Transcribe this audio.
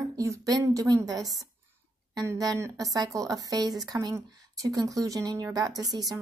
You've been doing this, and then a cycle of phase is coming to conclusion, and you're about to see some